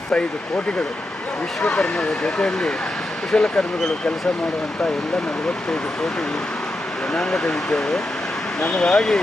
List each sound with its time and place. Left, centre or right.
0.1 s speech: centre
1.6 s speech: centre
7.1 s speech: centre